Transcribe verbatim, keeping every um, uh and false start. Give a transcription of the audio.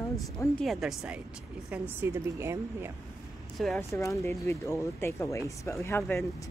On the other side, you can see the Big M. Yeah. So we are surrounded with all takeaways, but we haven't.